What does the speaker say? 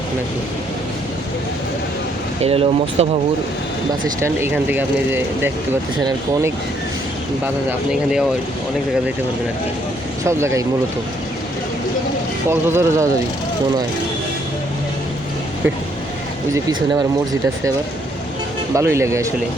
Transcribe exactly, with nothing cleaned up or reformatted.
নাকি। এটা হলো মোস্তফাপুর বাস স্ট্যান্ড। এখান থেকে আপনি যে দেখতে পাচ্ছেন আর কি, অনেক বাস আছে, আপনি এখান থেকে অনেক জায়গায় যেতে পারবেন আর কি, সব জায়গায় মূলত। কক্সবাজারও যাওয়া যাবে মনে হয়। ওই যে পিছনে আবার মসজিদ আছে, আবার ভালোই লাগে আসলে।